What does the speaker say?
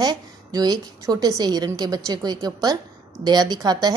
है जो एक छोटे से हिरन के बच्चे को एक ऊपर दया दिखाता है।